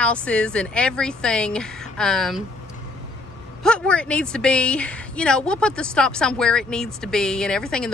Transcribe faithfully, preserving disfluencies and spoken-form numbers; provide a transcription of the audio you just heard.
Houses and everything um, put where it needs to be. You know, we'll put the stop sign where it needs to be and everything in the